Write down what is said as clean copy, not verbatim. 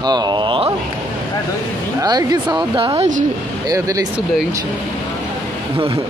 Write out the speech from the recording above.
Ó. É 2,20. Ai, que saudade. Eu dele é estudante.